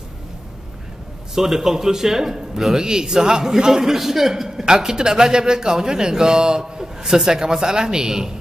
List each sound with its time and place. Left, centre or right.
1.3 s speech: centre
3.9 s a man's voice: centre